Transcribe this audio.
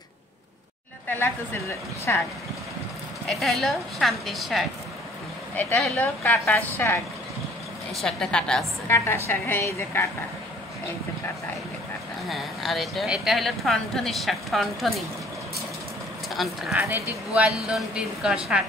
তেলাকুচির শাক, এটা হলো শান্তির শাক, এটা হলো কাটার শাক। এই শাকটা কাটা আছে, কাটা শাক, হ্যাঁ, এই যে কাটা, এই যে কাটা, এই যে কাটা। হ্যাঁ, আর এটা এটা হলো ঠনঠনির শাক, ঠনঠনি। আর এটি গোয়ালদন্ডির শাক।